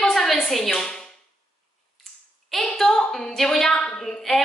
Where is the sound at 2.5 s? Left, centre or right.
Centre.